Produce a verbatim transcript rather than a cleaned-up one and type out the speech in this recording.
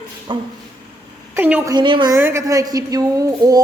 เอ้า ก็ยกให้แน่มาก็ถ่ายคลิปอยู่โอ้